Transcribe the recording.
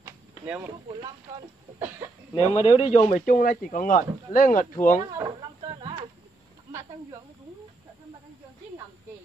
Nếu mà đều đi vô mấy chung là chỉ có ngọt lên ngọt xuống. Mà tăng dưỡng đúng, mà tăng dưỡng chứ ngầm.